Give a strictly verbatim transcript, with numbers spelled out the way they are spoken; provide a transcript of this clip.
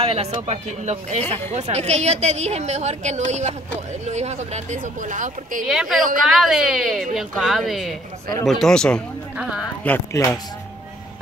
La sopa aquí, lo, esas cosas. Es que yo te dije mejor que no ibas a, no ibas a comprar de esos volados porque... Bien, pero cabe. Bien cabe. Voltoso. Ajá. Las, las.